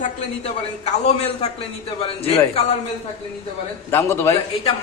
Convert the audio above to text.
থাকলে নিতে পারেন, কালো মেল থাকলে নিতে পারেন, red colour mail থাকলে নিতে পারেন। দাম কত ভাই? এটা?